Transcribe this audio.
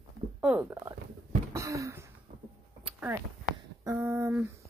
Oh god. Alright.